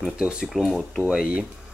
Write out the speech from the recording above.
No teu ciclomotor aí.